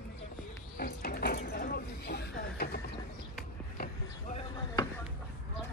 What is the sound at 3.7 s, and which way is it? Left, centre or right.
Vehicle, left.